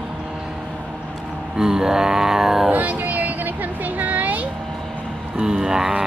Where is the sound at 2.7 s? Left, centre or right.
Right.